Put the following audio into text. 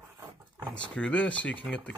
Unscrew this so you can get the